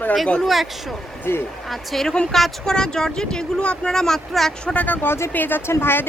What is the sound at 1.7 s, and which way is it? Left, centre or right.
Speech, centre.